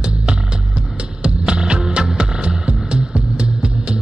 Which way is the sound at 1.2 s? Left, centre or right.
Right.